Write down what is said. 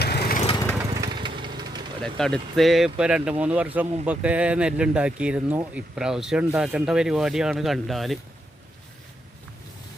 ഇവിടെയൊക്കെ അടുത്ത് ഇപ്പോൾ 2-3 വർഷം മുമ്പൊക്കെ നെല്ലുണ്ടാക്കിയിരുന്നു. ഇപ്രാവശ്യം ഉണ്ടാക്കേണ്ട പരിപാടിയാണ് കണ്ടാൽ.